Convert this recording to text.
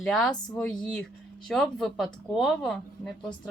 Для своїх, щоб випадково не постраждати.